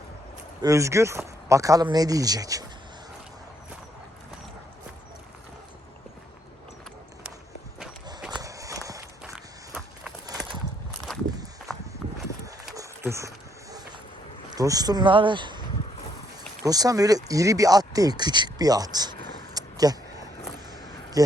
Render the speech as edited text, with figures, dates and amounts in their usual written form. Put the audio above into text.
Özgür bakalım ne diyecek. Dur. Dostum ne haber? Dostum böyle iri bir at değil, küçük bir at. Gel. Gel.